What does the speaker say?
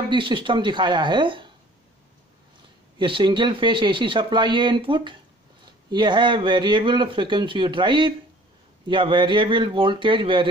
System दिखाया है। ये single phase AC supply है इनपुट, यह है variable frequency drive या वेरिएबल वोल्टेज।